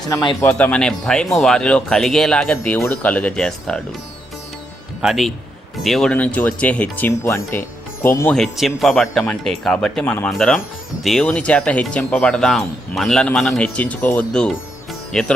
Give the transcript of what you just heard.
నాశనమైపోతామనే భయము వారిలో కలిగేలాగా దేవుడు కలుగజేస్తాడు. అది దేవుడి నుంచి వచ్చే హెచ్చింపు అంటే, కొమ్ము హెచ్చింపబడటం అంటే. కాబట్టి మనమందరం దేవుని చేత హెచ్చింపబడదాం, మనలను మనం హెచ్చించుకోవద్దు. ఇతరులు.